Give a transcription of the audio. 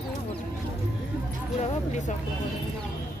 Berapa beli satu?